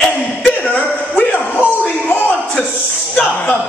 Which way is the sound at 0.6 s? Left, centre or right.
Left.